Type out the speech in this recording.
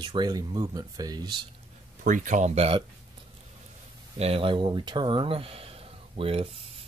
Israeli movement phase, pre-combat, and I will return with